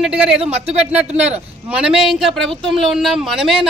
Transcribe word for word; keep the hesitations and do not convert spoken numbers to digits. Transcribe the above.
రెడ్డి గారు ఏదో మత్తు పెట్టినట్టున్నారు. మనమే ఇంకా ప్రభుత్వంలో ఉన్నాం, మనమే.